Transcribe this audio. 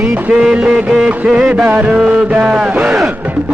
পিছে লেগেছে দারোগা।